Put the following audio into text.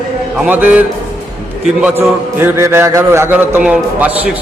আমাদের 3 বছর, এটা 11তম বার্ষিক।